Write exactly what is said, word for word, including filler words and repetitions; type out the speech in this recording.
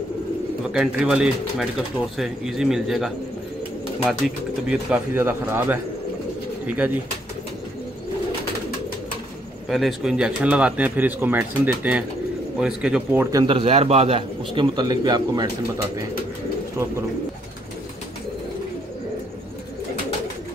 Veterinary वाली medical store से easy मिल जाएगा। मादी की तबीयत काफ़ी ज़्यादा ख़राब है, ठीक है जी। पहले इसको इंजेक्शन लगाते हैं, फिर इसको मेडिसिन देते हैं और इसके जो पोट के अंदर जहरबाद है उसके मुतल्लिक भी आपको मेडिसिन बताते हैं। स्टॉप करो।